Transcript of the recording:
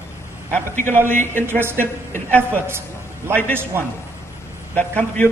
I'm particularly interested in efforts like this one that contribute.